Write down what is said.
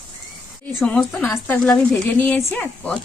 এই সমস্ত নাস্তাগুলো আমি ভেজে নিয়েছি, আর কত